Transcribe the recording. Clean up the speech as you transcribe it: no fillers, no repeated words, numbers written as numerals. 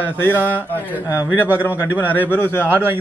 செய்யறோம். வீடியோ பாக்குறவங்க கண்டிப்பா நிறைய பேர் ஆடு வாங்கி.